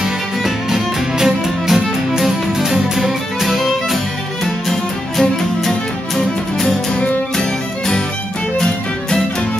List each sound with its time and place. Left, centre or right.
0.0 s music: centre
5.7 s music: centre